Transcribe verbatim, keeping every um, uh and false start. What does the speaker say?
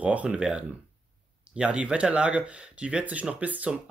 Werden. Ja, die Wetterlage, die wird sich noch bis zum